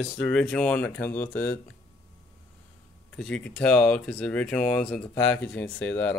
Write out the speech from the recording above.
It's the original one that comes with it. Because you could tell, because the original ones in the packaging say that